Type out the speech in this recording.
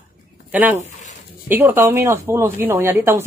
Kanang igor ta minos pulong sa Ginoo nya di ta mo.